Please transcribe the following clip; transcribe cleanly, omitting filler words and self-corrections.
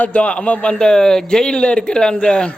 அவன் அந்த ஜெயிலில் இருக்கிற அந்த